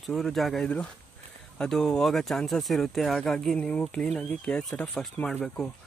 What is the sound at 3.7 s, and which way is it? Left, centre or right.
Speech, left.